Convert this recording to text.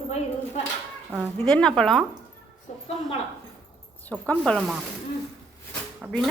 ரூபாய், 20 ரூபாய். இது என்ன பழம்? சொக்கம்பழம். சொக்கம் பழமா? அப்படின்னா?